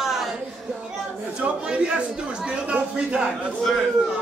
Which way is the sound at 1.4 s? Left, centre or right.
Centre.